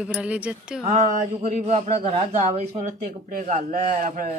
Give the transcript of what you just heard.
ले जाते हो? हाँ, जो करीब अपना घर जावे, इसमें लत्ते कपड़े घाल ले, अपने।